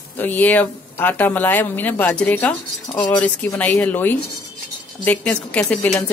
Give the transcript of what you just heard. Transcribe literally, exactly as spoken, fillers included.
तो ये अब आटा मलाया मम्मी ने बाजरे का और इसकी बनाई है लोई। देखते हैं इसको कैसे बेलन से।